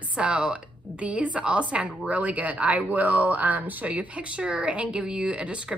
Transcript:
So these all sound really good. I will show you a picture and give you a description.